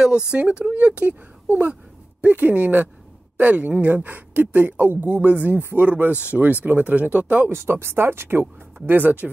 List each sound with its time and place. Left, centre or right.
0.0 s speech: right
5.6 s speech: right
7.5 s speech: right